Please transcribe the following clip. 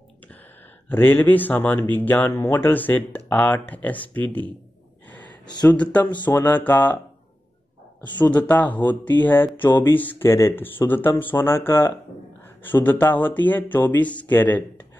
Railway सामान्य विज्ञान model set 8 SPD। शुद्धतम सोना का शुद्धता होती है 24 कैरेट। शुद्धतम सोना का शुद्धता होती है 24 कैरेट।